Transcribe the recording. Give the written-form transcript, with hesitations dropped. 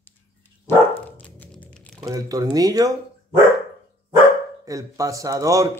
Con el tornillo, el pasador.